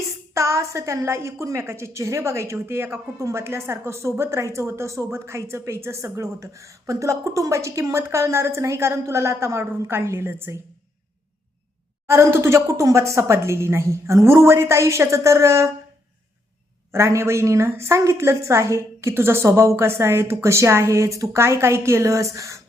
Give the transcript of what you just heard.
तास त्यांना एकूणमेकाचे चेहरे बघायचे होते, एका कुटुंबातल्यासारखं सोबत राहायचं होतं, सोबत खायचं प्यायचं सगळं होतं. पण तुला कुटुंबाची किंमत कळणारच नाही, कारण तुला लाता मारून काढलेलंच आहे, कारण तू तुझ्या कुटुंबात सपादलेली नाही. आणि उर्वरित आयुष्याचं तर राणे बहिणीनं सांगितलंच आहे की तुझा स्वभाव कसा आहे, तू कशी आहेस, तू काय काय केलंस.